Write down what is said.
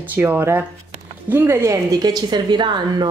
ore. Gli ingredienti che ci serviranno